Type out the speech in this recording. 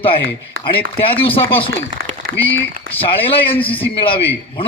आहे आणि त्या दिवसापासून मी शाळेला NCC मिळावी म्हणून.